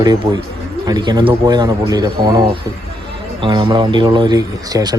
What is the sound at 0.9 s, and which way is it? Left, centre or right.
Speech, centre.